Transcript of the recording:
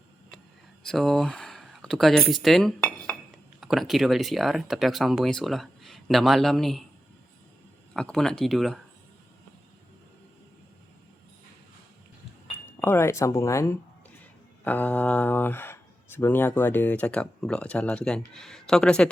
So aku tukar je piston. Aku nak kira balik CR, tapi aku sambung esok lah. Dah malam ni. Aku pun nak tidur lah. Alright, sambungan. Sebelum ni aku ada cakap blok cala tu kan. So aku dah settle.